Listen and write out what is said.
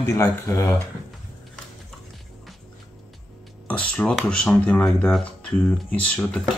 Be like a slot or something like that to insert the